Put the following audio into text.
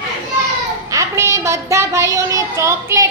આપણે બધા ભાઈઓને ચોકલેટ.